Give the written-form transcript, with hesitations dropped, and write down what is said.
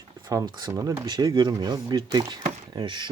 Fan kısımlarında bir şey görünmüyor. Bir tek şu.